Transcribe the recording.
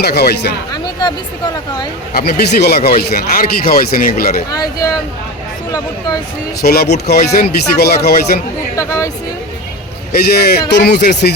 খাওয়াইছেন? আমি তো বিসি কলা খাওয়াই। আপনি বিসি কলা খাওয়াইছেন, আর কি খাওয়াইছেন এগুলারে? আর যে চুলা বুট খাওয়াইছি। ছোলা বুট খাওয়াইছেন, বিসি কলা খাওয়াইছেন, বুটটা খাওয়াইছি। এই যে তরমুজের।